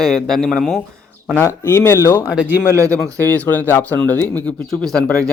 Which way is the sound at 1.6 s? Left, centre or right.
Left.